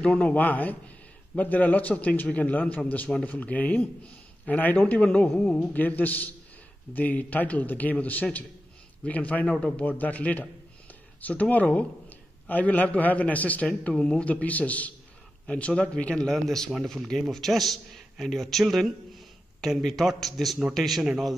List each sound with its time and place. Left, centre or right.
0.0 s a man's voice: left
5.4 s speech: left
5.8 s a man's voice: left
13.9 s speech: centre
14.2 s a man's voice: left
15.4 s speech: centre
16.3 s a man's voice: centre